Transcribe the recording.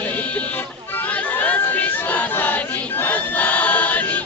Час прийшла та відьма зла.